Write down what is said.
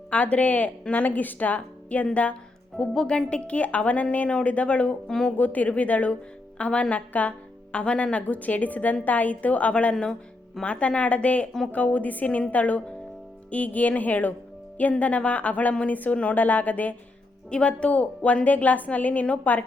ಆದರೆ ನನಗಿಷ್ಟ ಎಂದ. ಹುಬ್ಬುಗಂಟಿಕ್ಕಿ ಅವನನ್ನೇ ನೋಡಿದವಳು ಮೂಗು ತಿರುವಿದಳು. ಅವ ನಕ್ಕ. ಅವನ ನಗು ಛೇಡಿಸಿದಂತಾಯಿತು ಅವಳನ್ನು. ಮಾತನಾಡದೆ ಮುಖ ಊದಿಸಿ ನಿಂತಳು. ಈಗೇನು ಹೇಳು ಎಂದನವ ಅವಳ ಮುನಿಸು ನೋಡಲಾಗದೆ. ಇವತ್ತು ಒಂದೇ ಗ್ಲಾಸ್ನಲ್ಲಿ ನೀನು ಪಾರ್ಟಿ.